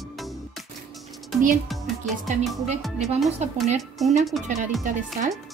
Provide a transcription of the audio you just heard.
Bien, aquí está mi puré. Le vamos a poner una cucharadita de sal.